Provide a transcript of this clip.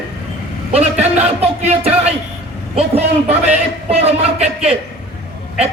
কোন টেন্ডার প্রক্রিয়া ছাড়াই গোপন ভাবে এই পৌর মার্কেটকে।